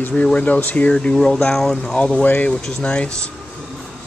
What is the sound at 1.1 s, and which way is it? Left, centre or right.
Speech, centre.